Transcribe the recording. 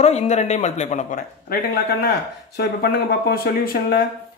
இந்த ரெண்டையும் மல்டிப்ளை பண்ண போகிறேன். ரைட்டுங்களா கண்ணா? ஸோ இப்போ பண்ணுங்க பார்ப்போம் சொல்யூஷனில்.